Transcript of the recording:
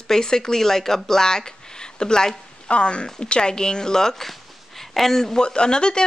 Basically like the black jegging look. And what another thing